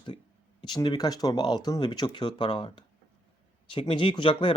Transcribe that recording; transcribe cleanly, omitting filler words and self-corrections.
İçinde birkaç torba altın ve birçok kağıt para vardı. Çekmeceyi kucaklayarak.